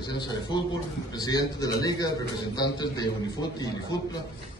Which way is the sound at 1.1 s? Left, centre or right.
Centre.